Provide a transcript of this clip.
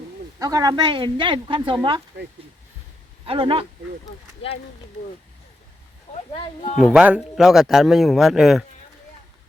เอากระลำไปเอ็นยายคันสมบ่ เอาเลยเนาะ หมู่บ้านเราก็ตัดมาอยู่หมู่บ้านเออ